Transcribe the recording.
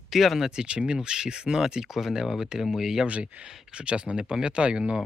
14 чи мінус 16 коренева витримує. Я вже, якщо чесно, не пам'ятаю, але.